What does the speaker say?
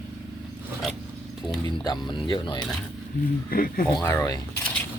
ครับพุงบินต่ำมันเยอะหน่อยนะ ของอร่อย